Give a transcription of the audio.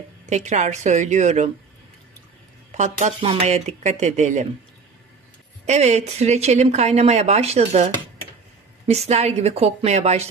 Tekrar söylüyorum. Patlatmamaya dikkat edelim. Evet, reçelim kaynamaya başladı. Misler gibi kokmaya başladı.